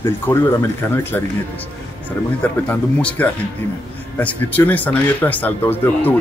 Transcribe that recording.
Del Coro Iberoamericano de Clarinetes. Estaremos interpretando música de Argentina. Las inscripciones están abiertas hasta el 2 de octubre.